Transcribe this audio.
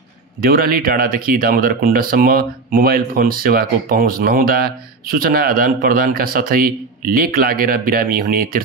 Deurali डाँडादेखि Damodar कुण्डसम्म mobile phone सेवाको पहुँच नहुँदा सूचना आदान प्रदानका साथै लेक लागेर बिरामी हुने।